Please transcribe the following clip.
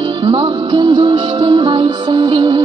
Morgen durch den weißen Wind.